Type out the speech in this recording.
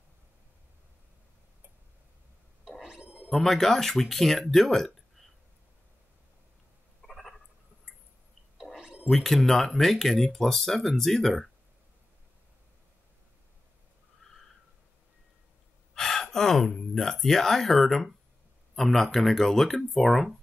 Oh my gosh, we can't do it. We cannot make any plus sevens either. Oh, no. Yeah, I heard him. I'm not going to go looking for him.